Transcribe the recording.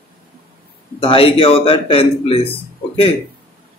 दहाई क्या होता है? 10th place. Okay.